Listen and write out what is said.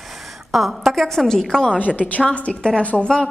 A tak, jak jsem říkala, že ty části, které jsou velké,